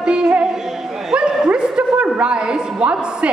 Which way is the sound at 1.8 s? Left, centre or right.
Right.